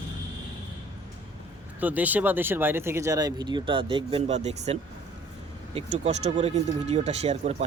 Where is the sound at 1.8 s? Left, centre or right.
Centre.